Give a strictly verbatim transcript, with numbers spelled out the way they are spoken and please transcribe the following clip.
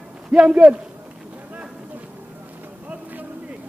Yeah, I'm good.